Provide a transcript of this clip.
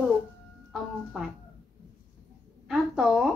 Atau